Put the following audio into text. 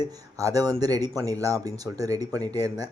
அதை வந்து ரெடி பண்ணிடலாம் அப்படின்னு சொல்லிட்டு ரெடி பண்ணிகிட்டே இருந்தேன்.